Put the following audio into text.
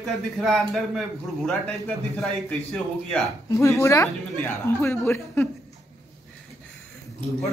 का दिख रहा है, अंदर में भुरभुरा टाइप का दिख रहा है, ये कैसे हो गया? भुरभुरा? समझ में नहीं आ रहा। भुरभुरा।